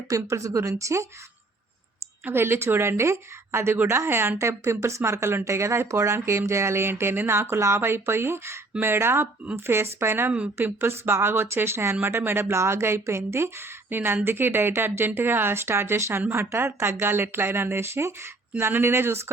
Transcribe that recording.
Pimples గురించి వెళ్ళి చూడండి. అది కూడా అంటే పింపుల్స్ మరకలు ఉంటాయి కదా, అవి పోవడానికి ఏం చేయాలి ఏంటి అని. నాకు లావ్ అయిపోయి మెడ ఫేస్ పైన పింపుల్స్ బాగా వచ్చేసినాయి అనమాట. మెడ బ్లాక్ అయిపోయింది. నేను అందుకే డైట్ అర్జెంటుగా స్టార్ట్ చేసిన అనమాట, తగ్గాలి ఎట్లయినా అనేసి. నన్ను నేనే చూసుకో.